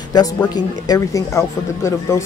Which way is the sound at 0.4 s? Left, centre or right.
Centre.